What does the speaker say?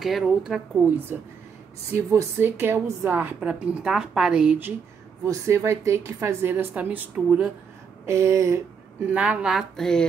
Qualquer outra coisa. Se você quer usar para pintar parede, você vai ter que fazer esta mistura na lata,